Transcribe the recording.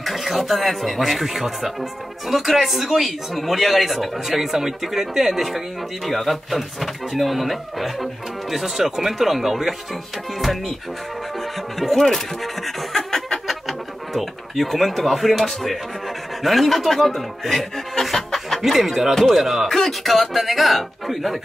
空気変わったねってね。マジ空気変わってたっつって。そのくらいすごいその盛り上がりだったからね。ヒカキンさんも言ってくれて、でヒカキン TV が上がったんですよ、昨日のね。でそしたらコメント欄が俺がヒカキンさんに怒られてるというコメントが溢れまして、何事かと思って見てみたら、どうやら空気変わったねが、なんだっけ。